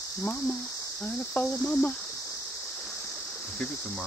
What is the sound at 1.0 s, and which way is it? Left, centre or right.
Cricket, left.